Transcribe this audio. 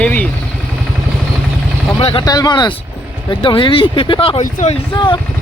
Heavy. હમણાં કટાયેલ માણસ એકદમ હેવી. ઈસો ઈસો.